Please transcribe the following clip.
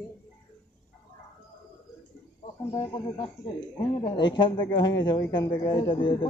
এইখান থেকে ভেঙেছে, ওইখান থেকে এটা দিয়ে।